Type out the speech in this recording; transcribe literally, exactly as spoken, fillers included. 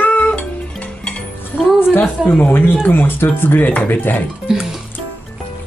スタッフもお肉も一つぐらい食べたい。